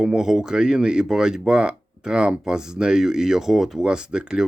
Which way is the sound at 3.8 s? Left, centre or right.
Centre.